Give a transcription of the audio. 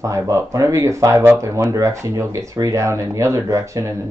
5 up. Whenever you get 5 up in one direction, you'll get 3 down in the other direction, and